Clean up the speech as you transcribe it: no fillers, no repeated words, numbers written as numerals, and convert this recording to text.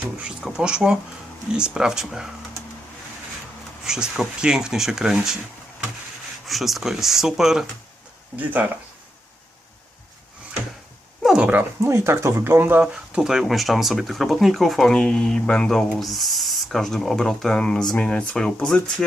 Żeby wszystko poszło i sprawdźmy. Wszystko pięknie się kręci. Wszystko jest super. Gitara. No dobra, no i tak to wygląda. Tutaj umieszczamy sobie tych robotników. Oni będą z każdym obrotem zmieniać swoją pozycję.